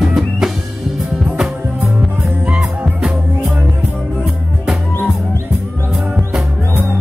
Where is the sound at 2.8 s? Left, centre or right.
Right.